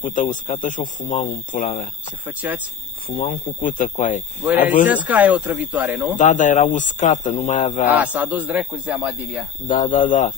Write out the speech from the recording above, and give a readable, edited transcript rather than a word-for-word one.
Cută uscată și o fumam în pula mea. Ce făceați? Fumam cu cută, coaie. Voi realizați că aia e otrăvitoare, nu? Da, dar era uscată, nu mai avea. A, s-a dus dracu zeama din ea. Da.